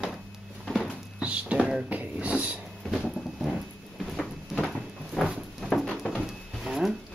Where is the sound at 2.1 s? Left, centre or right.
Right.